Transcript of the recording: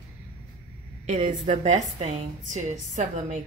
It is the best thing to sublimate.